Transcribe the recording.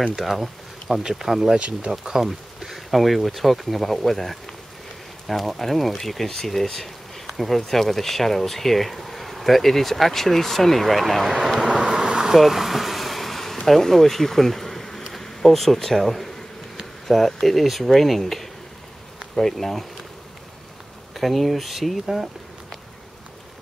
Arendal on japanlegend.com, and we were talking about weather. Now, I don't know if you can see this, you can probably tell by the shadows here that it is actually sunny right now, but I don't know if you can also tell that it is raining right now. Can you see that?